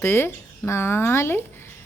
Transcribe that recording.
4.